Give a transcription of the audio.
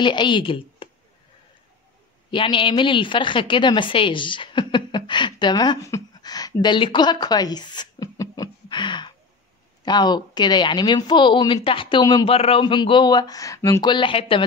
اي جلد، يعني اعملي الفرخه كده مساج. تمام، دلكوها كويس. اهو كده، يعني من فوق ومن تحت ومن بره ومن جوه، من كل حتة. ما.